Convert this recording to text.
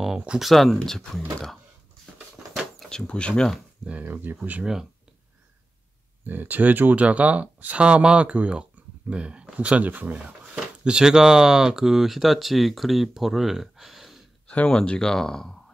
국산 제품입니다. 지금 보시면, 네, 여기 보시면, 네, 제조자가 사마교역, 네, 국산 제품이에요. 근데 제가 그 히다치 클리퍼를 사용한 지가